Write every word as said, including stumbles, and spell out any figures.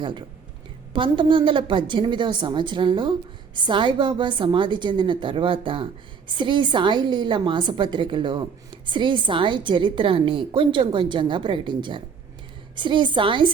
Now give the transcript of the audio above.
పంతొమ్మిది వందల పద్దెనిమిదవ సంవత్సరంలో సాయిబాబా సమాధి చెందిన తర్వాత శ్రీ సాయి లీల మాసపత్రికలో శ్రీ సాయి చరిత్రాన్ని కొంచెం కొంచెంగా ప్రకటించారు. శ్రీ సాయి.